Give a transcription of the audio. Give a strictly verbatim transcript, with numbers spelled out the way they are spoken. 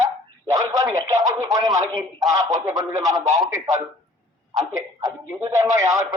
ఎవరికి వాళ్ళు ఎట్లా పోతే పోనీ మనకి, ఆ పోతే పోనీ మనం బాగుంటే చాలు అంతే. అది హిందూ ధర్మం ఏమైపోయింది?